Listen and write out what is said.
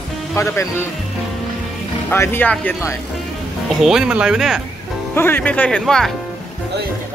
ก็จะเป็น อะไรที่ยากเย็นหน่อย โอ้โห นี่มันอะไรวะเนี่ย เฮ้ย ไม่เคยเห็นว่ะ